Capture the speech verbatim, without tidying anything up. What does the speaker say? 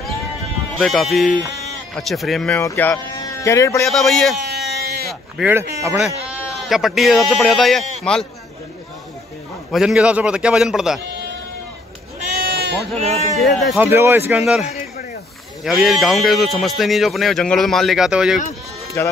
तो काफ़ी अच्छे फ्रेम में। और क्या क्या रेट पड़ जाता है भाई ये भेड़ अपने? क्या पट्टी के हिसाब से पड़ जाता है ये माल? वजन के हिसाब से पड़ता है? क्या वजन पड़ता है? अब देखो इसके अंदर, अब ये गांव के तो समझते नहीं, जो अपने जंगलों से माल लेके आते हो ये ज़्यादा।